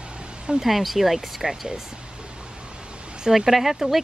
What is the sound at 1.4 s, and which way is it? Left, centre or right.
Speech, centre.